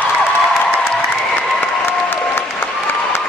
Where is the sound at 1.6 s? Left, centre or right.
Left.